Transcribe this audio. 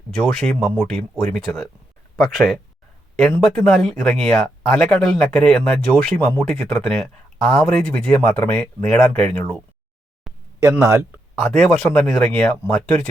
ജോഷിയും മമ്മൂട്ടിയും ഒരുമിച്ചത്. പക്ഷേ 84-ൽ ഇറങ്ങിയ അലകടലിനക്കരെ എന്ന ജോഷി മമ്മൂട്ടി ചിത്രത്തിന് ആവറേജ് വിജയം മാത്രമേ നേടാൻ കഴിഞ്ഞുള്ളൂ. എന്നാൽ അതേ വർഷം തന്നെ ഇറങ്ങിയ മറ്റൊരു